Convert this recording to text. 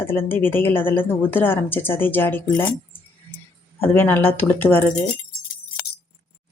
அதுலேருந்து விதைகள் அதுலேருந்து உதிர ஆரம்பிச்சிருச்சு. அதே ஜாடிக்குள்ளே அதுவே நல்லா துளுத்து வருது.